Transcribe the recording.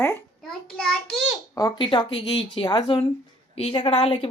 Walkie talkie घ्यायची. अजून हिच्याकडे आलं की.